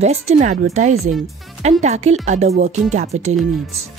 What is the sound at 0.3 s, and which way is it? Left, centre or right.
Speech, right.